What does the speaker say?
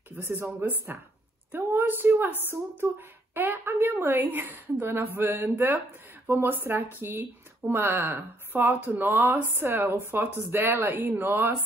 Que vocês vão gostar. Então hoje o assunto é a minha mãe, Dona Wanda. Vou mostrar aqui uma foto nossa, ou fotos dela e nós.